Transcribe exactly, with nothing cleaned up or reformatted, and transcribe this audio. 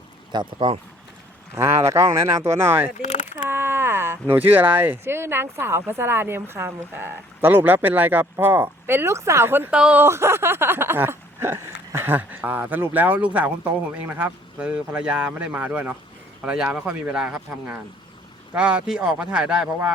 จับตะกล้อง อ่าตะกล้องแนะนำตัวหน่อย สวัสดีค่ะ หนูชื่ออะไร ชื่อนางสาวพัสราเนียมคำค่ะ สรุปแล้วเป็นอะไรกับพ่อ เป็นลูกสาวคนโต อ่าสรุปแล้วลูกสาวคนโตผมเองนะครับคือภรรยาไม่ได้มาด้วยเนาะภรรยาไม่ค่อยมีเวลาครับทำงาน ก็ที่ออกมาถ่ายได้เพราะว่า